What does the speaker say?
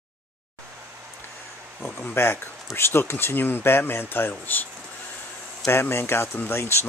Welcome back. We're still continuing Batman titles. Batman Gotham Knights.